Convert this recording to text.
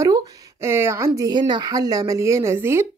عندي هنا حلة مليانة زيت.